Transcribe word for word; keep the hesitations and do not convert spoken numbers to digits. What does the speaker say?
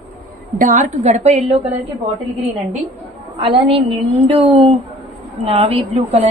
Dark గడప yellow colour కి bottle green అండి. అలానే నిండు నావీ బ్లూ.